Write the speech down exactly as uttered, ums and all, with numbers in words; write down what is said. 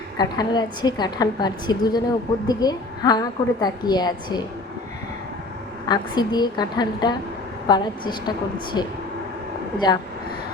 কাঁঠাল গাছে কাঁঠাল পাড়ছে, দুজনে উপর দিকে হাঁ করে তাকিয়ে আছে। আঁকশি দিয়ে কাঁঠালটা পাড়ার চেষ্টা করছে। যাক।